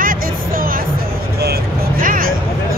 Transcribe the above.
That is so awesome. That.